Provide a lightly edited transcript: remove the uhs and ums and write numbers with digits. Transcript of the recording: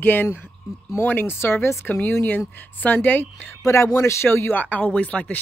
Again, morning service, Communion Sunday. But I want to show you, I always like to